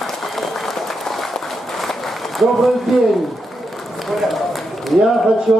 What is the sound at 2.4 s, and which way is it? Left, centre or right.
A man's voice, centre.